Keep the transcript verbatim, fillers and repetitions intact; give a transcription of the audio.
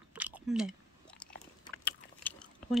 근데 돈이